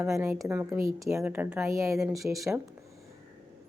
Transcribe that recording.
ആവാനായിട്ട് നമുക്ക് വെയിറ്റ് ചെയ്യാം കേട്ടോ. ഡ്രൈ ആയതിനു ശേഷം.